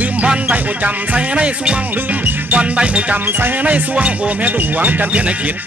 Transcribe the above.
มบ่อนใดโอจำใส่ในสวงลืมบ่อนใดโอจำใส่ในสวงโอแม่ดวงจันเพียนให้คิด